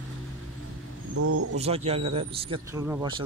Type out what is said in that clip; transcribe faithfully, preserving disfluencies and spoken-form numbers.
Bu uzak yerlere bisiklet turuna başladım.